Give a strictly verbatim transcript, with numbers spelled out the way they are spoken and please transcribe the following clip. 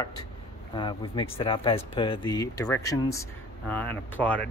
Uh, we've mixed it up as per the directions uh, and applied it.